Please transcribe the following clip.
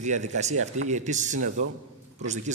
Διαδικασία αυτή, οι αιτήσεις είναι εδώ, προσδικής.